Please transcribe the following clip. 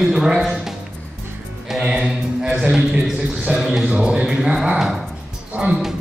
Directions. And as every kid 6 or 7 years old, they read them out loud. So I'm